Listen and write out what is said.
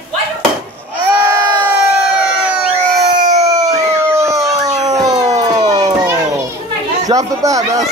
Oh! Drop the bat, man.